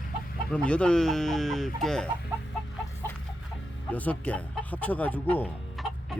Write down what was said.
그럼 8개, 6개 합쳐가지고.